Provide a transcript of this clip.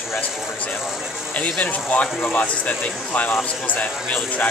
Rescue, for example. And the advantage of walking robots is that they can climb obstacles that wheeled and track